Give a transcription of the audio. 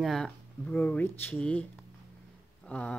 Nga Bro Richie.